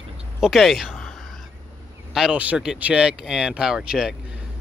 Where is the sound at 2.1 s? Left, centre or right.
Centre.